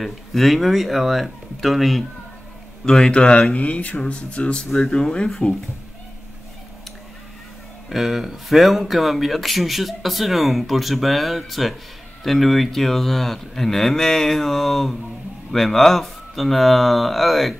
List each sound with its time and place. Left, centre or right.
0.0 s speech: centre
2.8 s a man's voice: centre
7.9 s speech: centre